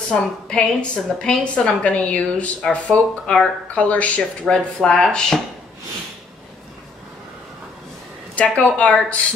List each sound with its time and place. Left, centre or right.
0.1 s speech: centre
8.4 s a woman's voice: centre